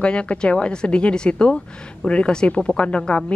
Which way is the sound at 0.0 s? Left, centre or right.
Left.